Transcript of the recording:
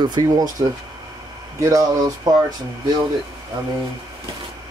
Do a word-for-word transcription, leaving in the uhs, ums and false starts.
If he wants to get all those parts and build it, I mean,